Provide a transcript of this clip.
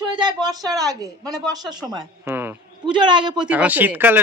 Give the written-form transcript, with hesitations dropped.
হয়ে যায় বর্ষার আগে, মানে বর্ষার সময়, পুজোর আগে প্রতি এখন বছরে। শীতকালে।